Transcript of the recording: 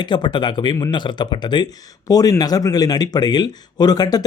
அழைக்கப்பட்டதாகவே முன்னகர்த்தப்பட்டது. போரின் நகர்வுகளின் அடிப்படையில் ஒரு கட்டத்தில்.